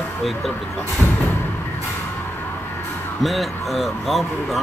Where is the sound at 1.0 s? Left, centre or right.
Left.